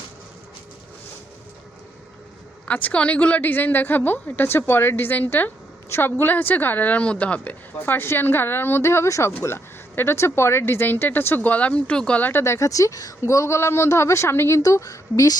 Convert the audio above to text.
আজকে অনেকগুলো ডিজাইন দেখাবো। এটা হচ্ছে পরের ডিজাইনটা, সবগুলো হচ্ছে ঘাড়ার মধ্যে হবে, ফার্সিয়ান ঘাড়ার মধ্যে হবে সবগুলা। এটা হচ্ছে পরের ডিজাইনটা। এটা হচ্ছে গলা, একটু গলাটা দেখাচ্ছি, গোল গলার মধ্যে হবে। সামনে কিন্তু 20।